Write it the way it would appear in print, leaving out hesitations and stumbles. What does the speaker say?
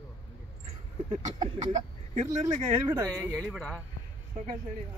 ಇರ್ಲಿ ಇರ್ಲಿ, ಹೇಳ್ಬೇಡ. ಹೇಳಿಬೇಡ. ಸಾವಕಾಶ ಹೇಳಿ.